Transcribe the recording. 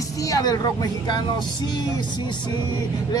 Día del rock mexicano, sí, sí, sí.